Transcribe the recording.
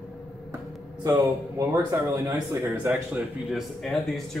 So what works out really nicely here is actually if you just add these two